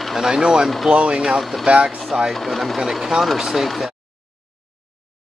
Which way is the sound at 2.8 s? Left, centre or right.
Centre.